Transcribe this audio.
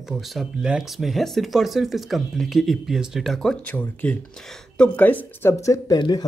वो सब लैक्स में है, सिर्फ और सिर्फ इस कंपनी की EPS data को छोड़ के। तो गाइस सबसे पहले।